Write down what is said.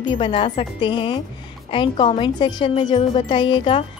भी बना सकते हैं। And comment section में ज़रूर बताइएगा।